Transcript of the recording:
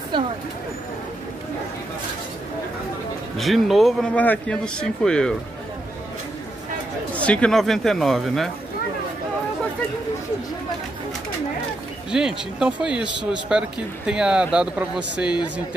De novo na barraquinha dos 5 euros. 5,99, né? Eu gostei de um vestidinho, mas não custa, né? Gente, então foi isso. Espero que tenha dado pra vocês entenderem.